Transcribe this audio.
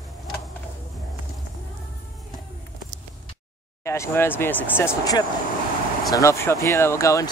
Caching road has been a successful trip. So an off shop here that we'll go into.